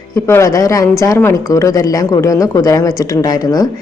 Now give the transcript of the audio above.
ഇപ്പോൾ അത് ഒരു 5-6 മണിക്കൂർ ഇതെല്ലാം കൂടി ഒന്ന് കുതിരാൻ വെച്ചിട്ടുണ്ടായിരുന്നു.